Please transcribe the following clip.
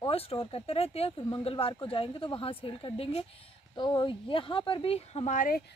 और स्टोर करते रहते हैं, फिर मंगलवार को जाएंगे तो वहाँ सेल कर देंगे। तो यहाँ पर भी हमारे।